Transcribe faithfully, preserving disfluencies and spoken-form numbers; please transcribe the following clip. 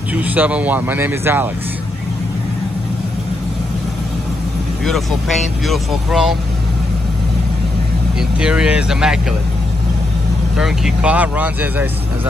Two seven one. My name is Alex. Beautiful paint, beautiful chrome. Interior is immaculate. Turnkey car runs as I, as